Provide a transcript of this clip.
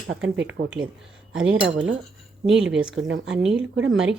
పక్కన పెట్టుకోవట్లేదు. అదే రవ్వలో నీళ్ళు వేసుకుంటున్నాం. ఆ నీళ్ళు కూడా మరిగి.